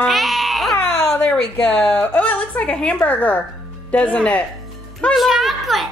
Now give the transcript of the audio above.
Oh, there we go. Oh, it looks like a hamburger, doesn't it? Chocolate.